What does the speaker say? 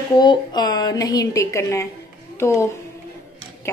को नहीं इनटेक करना है। तो।